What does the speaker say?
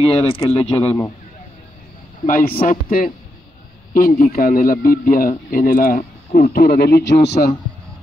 Preghiere che leggeremo. Ma il 7 indica nella Bibbia e nella cultura religiosa.